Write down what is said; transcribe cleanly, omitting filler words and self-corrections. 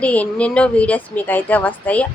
ఎన్నెన్నో వీడియోస్ మీకు అయితే వస్తాయి.